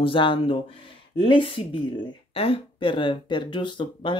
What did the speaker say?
Usando le sibille, per giusto.